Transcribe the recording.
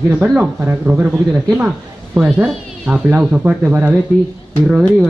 ¿Quieren verlo? Para romper un poquito el esquema. ¿Puede ser? Aplauso fuerte para Betty y Rodrigo.